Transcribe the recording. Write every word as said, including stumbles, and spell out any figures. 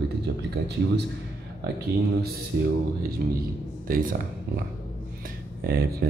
De aplicativos aqui no seu Redmi dez A. Vamos lá. É,